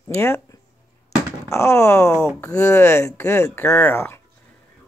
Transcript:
Yep. Oh, good, good girl.